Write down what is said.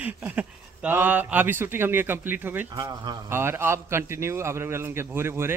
तो अभी शूटिंग हमनी के कंप्लीट हो गई। हाँ। और अब कंटिन्यू अब रउआ लोगन के भोरे भोरे।